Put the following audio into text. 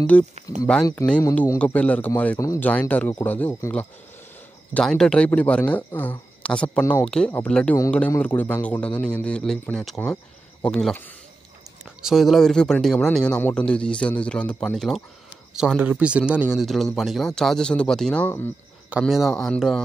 வந்து bank name வந்து உங்கள் பேரில் இருக்க மாதிரி இருக்கணும், ஜாயிண்ட்டாக இருக்கக்கூடாது, ஓகேங்களா? ஜாயிண்ட்டாக ட்ரை பண்ணி பாருங்கள், அக்செப்ட் பண்ணால் ஓகே. அப்படி இல்லாட்டி உங்கள் நேமில் இருக்கக்கூடிய பேங்க் அக்கௌண்ட்டை வந்து நீங்கள் வந்து லிங்க் பண்ணி வச்சுக்கோங்க, ஓகேங்களா? ஸோ இதெல்லாம் வெரிஃபை பண்ணிட்டீங்க அப்படின்னா நீங்கள் வந்து அமௌண்ட் வந்து இது ஈஸியாக வந்து இதில் வந்து பண்ணிக்கலாம். ஸோ 100 ருபீஸ் இருந்தால் நீங்கள் வந்து இதில் வந்து பண்ணிக்கலாம். சார்ஜஸ் வந்து பார்த்தீங்கன்னா கம்மியாக தான்.